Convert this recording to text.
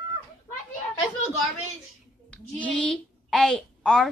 I smell garbage. G A R.